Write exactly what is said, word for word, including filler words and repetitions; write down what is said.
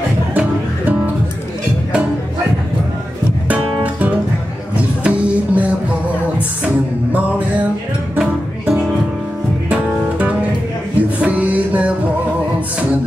You feed me once in the morning. You feed me once in